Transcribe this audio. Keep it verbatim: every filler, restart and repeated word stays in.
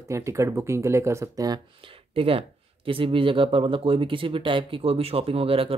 हैं, ticket booking के लिए कर सकते हैं, ठीक है। किसी भी जगह पर मतलब कोई भी किसी भी टाइप की कोई भी शॉपिंग वगैरह कर।